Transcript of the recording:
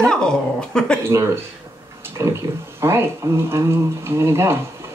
No. She's nervous. Kind of cute. All right, I'm gonna go.